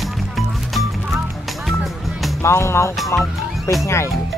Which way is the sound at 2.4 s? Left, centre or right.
Left.